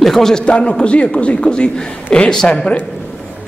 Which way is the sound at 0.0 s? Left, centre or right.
Centre.